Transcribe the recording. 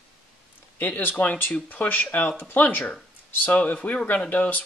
It is going to push out the plunger. So if we were going to dose